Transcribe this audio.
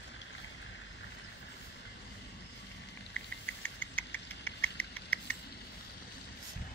(no speech)